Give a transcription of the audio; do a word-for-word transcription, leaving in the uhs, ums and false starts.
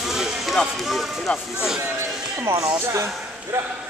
Get off your heel. Get off your heel. Come on, Austin. Get up.